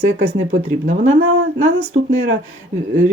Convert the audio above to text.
Це якась не потрібна. Вона на наступний.